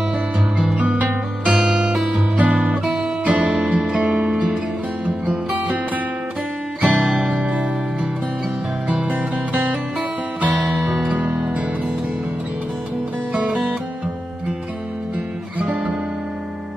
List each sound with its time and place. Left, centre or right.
0.7 s music: right
1.6 s music: centre
2.3 s guitar: right
2.8 s guitar: centre
3.3 s music: right
6.8 s music: right
13.3 s music: right
15.6 s music: right